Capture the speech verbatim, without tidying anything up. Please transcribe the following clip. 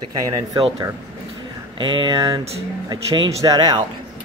The K and N filter, and I changed that out.